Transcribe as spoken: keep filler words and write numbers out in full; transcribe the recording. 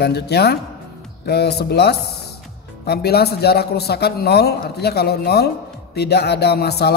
Selanjutnya ke sebelas, tampilan sejarah kerusakan nol, artinya kalau nol tidak ada masalah.